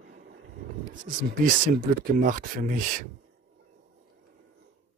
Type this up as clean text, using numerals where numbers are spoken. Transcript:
Das ist ein bisschen blöd gemacht für mich.